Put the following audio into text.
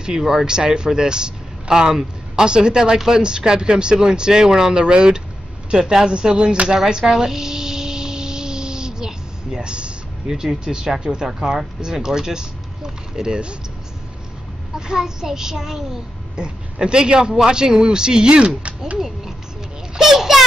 If you are excited for this. Also, hit that like button, subscribe, become sibling today. We're on the road to 1,000 siblings. Is that right, Scarlett? Yes. Yes. You're too distracted with our car. Isn't it gorgeous? Yes. It is. Our car's so shiny. And thank you all for watching, and we will see you in the next video. Peace out!